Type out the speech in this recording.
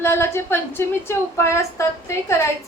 आपल्याला जे पंचमीचे उपाय असतात ते करायचे.